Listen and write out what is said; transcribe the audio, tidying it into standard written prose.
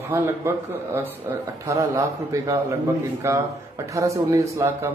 हाँ, लगभग 18 लाख रुपए का, लगभग इनका 18 से 19 लाख का।